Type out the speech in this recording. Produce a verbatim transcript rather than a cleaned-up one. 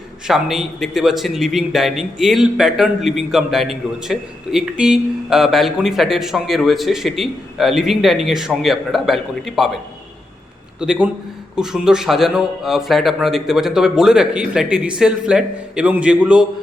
সামনেই দেখতে পাচ্ছেন living dining, L pattern living cum dining রয়েছে। তো একটি ব্যালকনি ফ্ল্যাটের সঙ্গে রয়েছে, সেটি লিভিং ডাইনিংয়ের সঙ্গে আপনারা ব্যালকনিটি পাবেন। তো দেখুন, খুব সুন্দর সাজানো ফ্ল্যাট আপনারা দেখতে পাচ্ছেন। তবে বলে রাখি, ফ্ল্যাটটি রিসেল ফ্ল্যাট এবং যেগুলো।